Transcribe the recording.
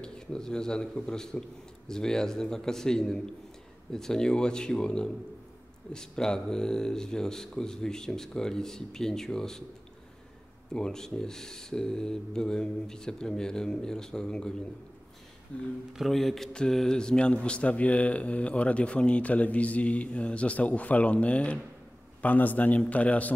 No, związanych po prostu z wyjazdem wakacyjnym, co nie ułatwiło nam sprawy w związku z wyjściem z koalicji 5 osób, łącznie z byłym wicepremierem Jarosławem Gowinem. Projekt zmian w ustawie o radiofonii i telewizji został uchwalony. Pana zdaniem ta